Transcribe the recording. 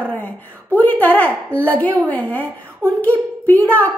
रहे हैं, पूरी तरह लगे हुए हैं, उनकी पीड़ा।